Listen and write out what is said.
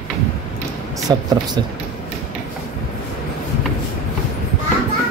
सब तरफ से।